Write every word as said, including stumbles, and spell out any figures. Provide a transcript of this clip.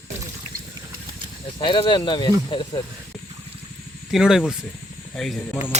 সাইরা দেন না মিয়া, সাইরা দেন। তিনোটাই পড়ছে। এই যে।